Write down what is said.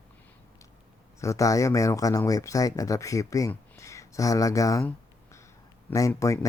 So tayo, meron ka ng website na dropshipping sa halagang 9.9.